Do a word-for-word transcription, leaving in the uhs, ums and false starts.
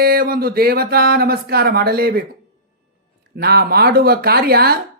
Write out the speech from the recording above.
ಒಂದು ದೇವತಾ ನಮಸ್ಕಾರ ಮಾಡಲೇಬೇಕು. ನಾ ಮಾಡುವ ಕಾರ್ಯ.